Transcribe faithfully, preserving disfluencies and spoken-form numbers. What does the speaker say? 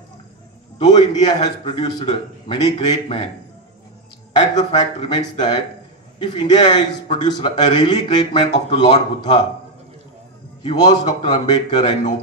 Though India has produced many great men, at the fact remains that if India has produced a really great man after Lord Buddha, he was Doctor Ambedkar and no.